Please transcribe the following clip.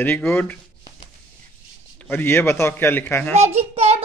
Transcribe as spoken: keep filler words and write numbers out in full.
Very good. और ये बताओ क्या लिखा है? वेजिटेबल।